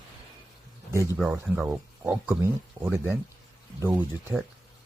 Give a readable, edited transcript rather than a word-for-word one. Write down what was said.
내 집이라고 생각하고 꼼꼼히 오래된 노후주택.